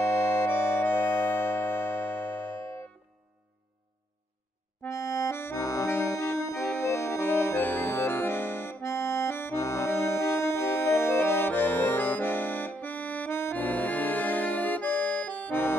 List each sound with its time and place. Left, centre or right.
0.0 s organ: left
4.8 s accordion: left
5.6 s accordion: left
5.9 s accordion: left
6.4 s organ: left
7.6 s accordion: left
8.8 s accordion: left
9.5 s music: left
9.8 s music: left